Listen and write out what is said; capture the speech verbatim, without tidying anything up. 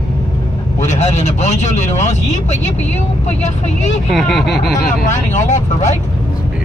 With a hat and a bonjo, little ones, yeepa, yeepa, yeepa, yeepa, yeepa, running all over, right?